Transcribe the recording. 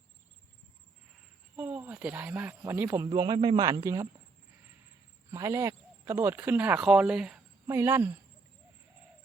โอ้เสียดายมาก วันนี้ผมดวงไม่หมานจริงครับ ไม้แรกกระโดดขึ้นหาคอนเลย ไม่ลั่น